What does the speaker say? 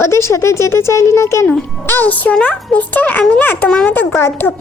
ওদের সাথে যেতে চাইলি না কেন? এই শোনো মিস্টার, আমি না তোমার মতো গর্দভ।